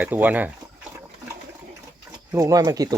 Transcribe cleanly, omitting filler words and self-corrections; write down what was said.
ตัวนะ ลูกน้อยมันกี่ตั๋ว